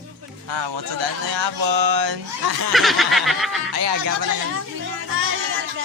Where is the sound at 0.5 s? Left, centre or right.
Right.